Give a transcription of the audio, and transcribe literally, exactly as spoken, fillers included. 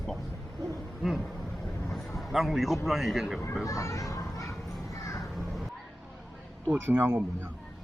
음. 난 이거보다는 이게 내가 매운탕. 또 중요한 건 뭐냐?